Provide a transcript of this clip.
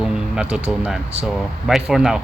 Natutunan. So, bye for now.